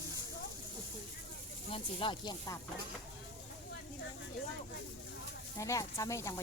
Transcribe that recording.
เงิน 400 เกลี้ยงตับเนาะ นั่นแหละ สามีจังบ่